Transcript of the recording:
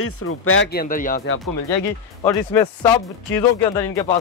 रुपए के अंदर यहाँ से आपको मिल जाएगी। और इसमें सब चीज़ों के अंदर इनके पास।